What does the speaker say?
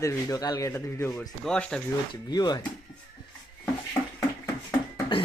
Video কালকে এটাতে video করছি, 10টা ভিউ হচ্ছে, ভিউ হয়।